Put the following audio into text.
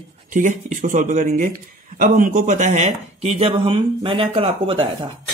ठीक है, इसको सॉल्व करेंगे। अब हमको पता है कि जब हम, मैंने कल आपको बताया था।